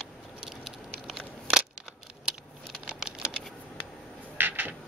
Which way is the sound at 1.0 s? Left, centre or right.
Centre.